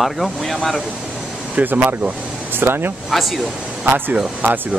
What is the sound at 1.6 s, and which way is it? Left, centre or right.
Speech, right.